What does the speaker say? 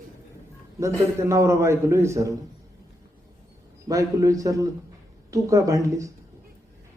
नंतर ते नवरा बायकोला विचारलं, बायकोला विचारलं, तू का भांडलीस?